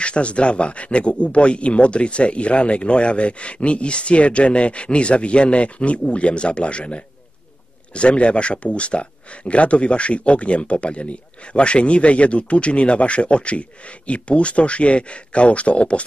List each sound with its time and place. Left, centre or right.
0.0 s speech: left